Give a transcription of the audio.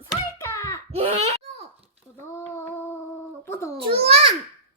설카. 예. 포도. 포도. 주황.